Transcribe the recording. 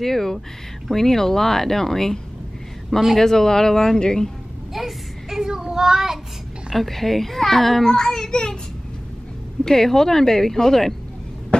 Do. We need a lot, don't we? Mommy does a lot of laundry. This is a lot. Okay. Okay, hold on, baby. Hold on.